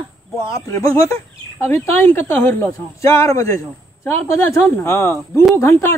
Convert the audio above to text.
बाप रे, बस बता। अभी टाइम कते हो रहलो छौ? 4 बजे छौ। 4 बजे छौ ने? हाँ। 2 घंटा।